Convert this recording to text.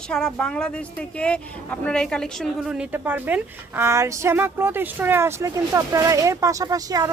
সারা বাংলাদেশ থেকে আপনারা এই কালেকশনগুলো নিতে পারবেন। আর শ্যামা ক্লথ স্টোরে আসলে কিন্তু আপনারা এর পাশাপাশি আরও